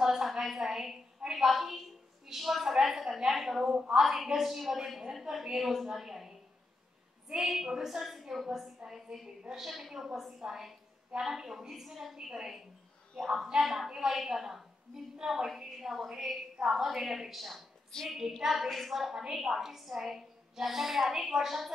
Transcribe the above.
मला सांगायचं आहे. आणि बाकी ईश्वर सगळ्यांचं कल्याण करो. आज इंडस्ट्रीमध्ये भयंकर बेरोजगारी आहे. जे प्रोड्युसर्स इथे उपस्थित आहेत, जे दिग्दर्शक इथे उपस्थित आहेत, त्यांना मी एवढीच विनंती करेन की आपल्या नातेवाईकांना, मित्र मैत्रिणींना वगैरे कामं देण्यापेक्षा जे डेटाबेसवर अनेक आर्टिस्ट आहेत, ज्यांच्याकडे अनेक वर्षांचं